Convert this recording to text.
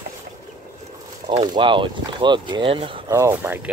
Oh wow, it's plugged in? Oh my god.